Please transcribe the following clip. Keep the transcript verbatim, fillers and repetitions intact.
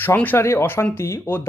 সংসারে অশান্তি ও।